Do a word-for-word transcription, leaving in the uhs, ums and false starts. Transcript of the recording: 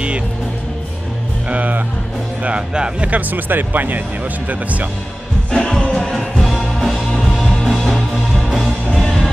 И э, да, да, мне кажется, мы стали понятнее. В общем-то, это все.